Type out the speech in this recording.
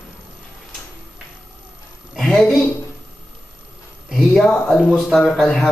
هذه هي المستوقة.